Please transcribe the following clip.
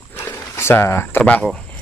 Sa trabaho.